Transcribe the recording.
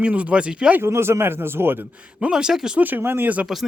Мінус 25, воно замерзне, згоден. Ну, на всякий случай, в мене є запасний.